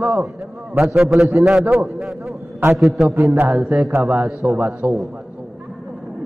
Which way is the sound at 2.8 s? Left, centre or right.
Centre.